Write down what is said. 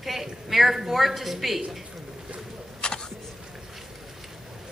Okay, Mayor Ford to speak.